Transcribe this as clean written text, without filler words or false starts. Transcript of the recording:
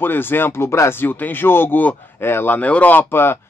Por exemplo, o Brasil tem jogo, lá na Europa.